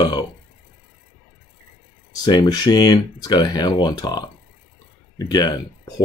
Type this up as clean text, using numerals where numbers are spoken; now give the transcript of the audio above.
Same machine, it's got a handle on top. Again,